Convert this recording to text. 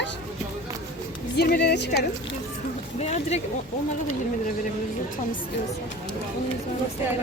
20 lira çıkarın. Veya direkt onlara da 20 lira verebiliriz. O tam istiyorsa. Onun yüzden.